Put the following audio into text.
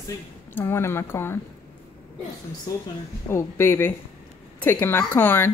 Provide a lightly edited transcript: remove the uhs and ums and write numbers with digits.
I wanted my corn. Some soap in it. Oh, baby. Taking my corn.